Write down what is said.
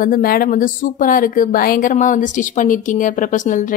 வந்து மேடம் வந்து சூப்பராக இருக்குது, பயங்கரமாக வந்து ஸ்டிச் பண்ணியிருக்கீங்க, ப்ரொஃபஷனல்.